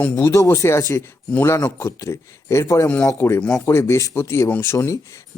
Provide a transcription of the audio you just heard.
বুধও বসে আছে মূলা নক্ষত্রে। এরপরে মকরে বৃহস্পতি এবং শনি।